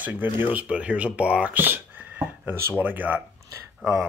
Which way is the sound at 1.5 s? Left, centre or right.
Right.